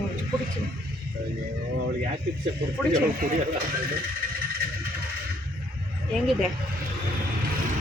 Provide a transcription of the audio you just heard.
ಕುಡಿತೀನಿ. ಅಯ್ಯೋ, ಅವಳಿಗೆ ಯಾಕೆ ಹಿಂಸೆ ಕೊಡ್ತೀಯ? ಕುಡಿಯಲ್ಲ. ಹೆಂಗಿದೆ?